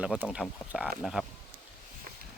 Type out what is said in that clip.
เราก็ต้องทำความสะอาดนะครับ